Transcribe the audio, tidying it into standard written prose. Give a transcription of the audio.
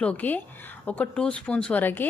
లోకి ఒక 2 స్పూన్స్ వరకు.